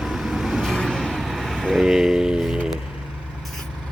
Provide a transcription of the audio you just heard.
Wih.